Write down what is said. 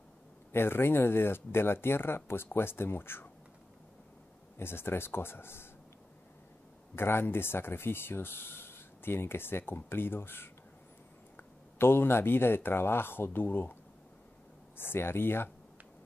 El reino de la tierra, pues cuesta mucho. Esas tres cosas. Grandes sacrificios tienen que ser cumplidos. Toda una vida de trabajo duro se haría.